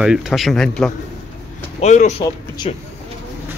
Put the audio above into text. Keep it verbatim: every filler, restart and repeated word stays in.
Taschenhändler. Euroshop, bitteschön.